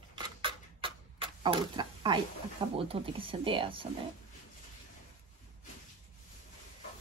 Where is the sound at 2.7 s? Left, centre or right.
Centre.